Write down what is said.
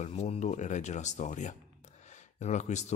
Al mondo e regge la storia. E allora questo.